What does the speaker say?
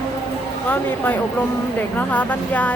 ก็มีไปอบรมเด็กนะคะ บรรยาย